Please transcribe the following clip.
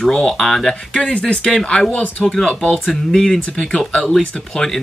Draw. And going into this game, I was talking about Bolton needing to pick up at least a point in